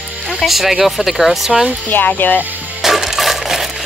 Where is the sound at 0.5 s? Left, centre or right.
Centre.